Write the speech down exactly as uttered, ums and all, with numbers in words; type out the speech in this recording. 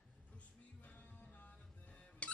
Push me right on out of there.